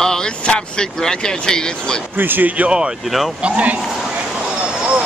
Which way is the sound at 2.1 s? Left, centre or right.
Right.